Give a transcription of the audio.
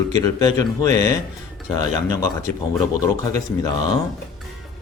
물기를 빼준 후에 자, 양념과 같이 버무려 보도록 하겠습니다.